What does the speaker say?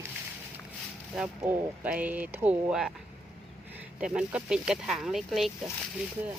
เราปลูกไอ้ถั่ว แต่มันก็เป็นกระถางเล็กๆอะค่ะเพื่อนๆ